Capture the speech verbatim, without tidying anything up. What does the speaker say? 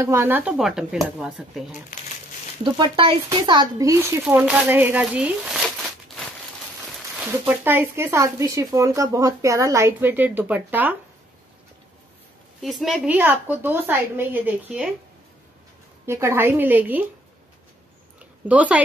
लगवाना तो बॉटम पे लगवा सकते हैं। दुपट्टा इसके साथ भी शिफॉन का रहेगा जी। दुपट्टा इसके साथ भी शिफॉन का बहुत प्यारा लाइट वेटेड दुपट्टा। इसमें भी आपको दो साइड में ये देखिए ये कढ़ाई मिलेगी, दो साइड।